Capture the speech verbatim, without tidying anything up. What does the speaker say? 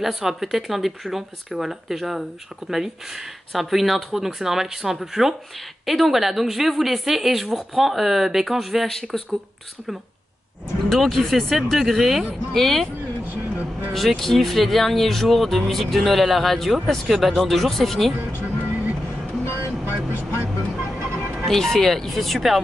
Là, sera peut-être l'un des plus longs parce que voilà, déjà, euh, je raconte ma vie. C'est un peu une intro, donc c'est normal qu'ils soient un peu plus longs. Et donc voilà, donc je vais vous laisser et je vous reprends euh, ben, quand je vais à chez Costco, tout simplement. Donc il fait sept degrés et je kiffe les derniers jours de musique de Noël à la radio parce que bah, dans deux jours c'est fini. Et il fait, il fait super.